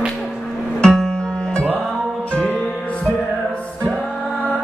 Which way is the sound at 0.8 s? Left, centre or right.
Centre.